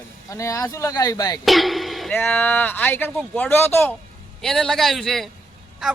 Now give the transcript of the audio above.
અને આ શું લગાવી બાઈક? એટલે આ એકણ કોઈ ગોડો હતો, એને લગાવ્યું છે. આ.